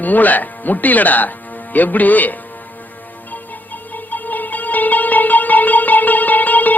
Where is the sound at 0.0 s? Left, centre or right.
Left.